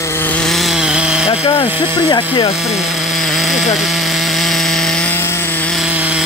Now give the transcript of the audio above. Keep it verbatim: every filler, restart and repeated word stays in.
약간 스프링이 약해요, 스프링이. 그래서 약간.